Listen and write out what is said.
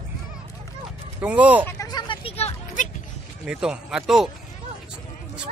Tunggu. 1 sampai 3 detik. Hitung. 1.